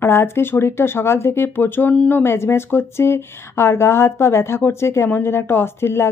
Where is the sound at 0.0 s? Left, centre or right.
Left.